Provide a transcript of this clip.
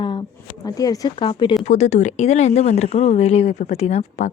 மத்திய அரசு காப்பீடு பொதுத்துறை இதில் இருந்து வந்திருக்கிற ஒரு வேலைவாய்ப்பை பற்றி தான்.